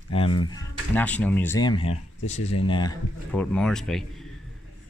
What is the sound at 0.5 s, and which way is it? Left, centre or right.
Speech, centre.